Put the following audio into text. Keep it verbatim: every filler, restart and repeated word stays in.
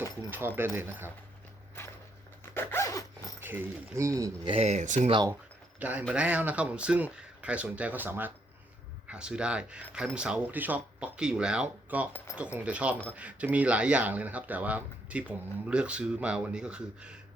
คุณชอบได้เลยนะครับ โอเค นี่แย่ซึ่งเราได้มาแล้วนะครับผมซึ่งใครสนใจก็สามารถ หาซื้อได้ ใครเป็นสาวกที่ชอบป๊อกกี้อยู่แล้ว ก็ก็คงจะชอบนะครับ จะมีหลายอย่างเลยนะครับ แต่ว่าที่ผมเลือกซื้อมาวันนี้ก็คือ